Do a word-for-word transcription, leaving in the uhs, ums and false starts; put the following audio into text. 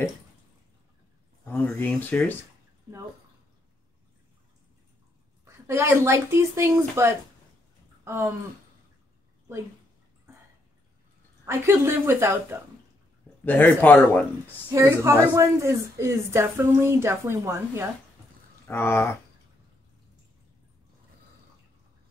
The Hunger Games series. Nope. Like, I like these things, but, um, like, I could live without them. The Harry Potter ones. Harry Potter ones is, is definitely, definitely one, yeah. Uh,